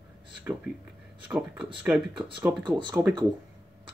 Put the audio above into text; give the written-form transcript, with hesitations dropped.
Scopical.